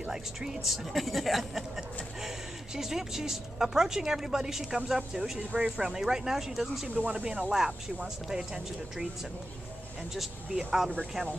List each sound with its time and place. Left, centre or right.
0.1 s speech: centre
6.9 s speech: right
7.2 s speech: centre
10.5 s speech: centre